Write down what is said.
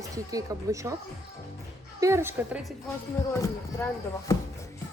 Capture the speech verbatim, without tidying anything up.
Стійкий каблучок. Бірочка тридцять восьмий розмір, трендова.